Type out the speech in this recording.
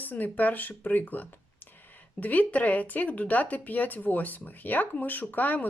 Перший приклад. 2 третіх додати 5 восьмих. Як ми шукаємо